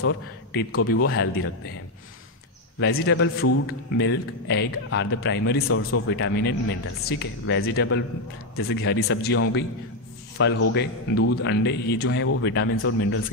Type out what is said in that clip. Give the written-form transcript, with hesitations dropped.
और टीथ को भी वो हेल्दी रखते हैं। Vegetable, fruit, milk, egg are the primary source of vitamin and minerals. ठीक है, वेजिटेबल जैसे कि हरी सब्जियां हो गई, फल हो गए, दूध, अंडे, ये जो है वो विटामिन और मिनरल्स।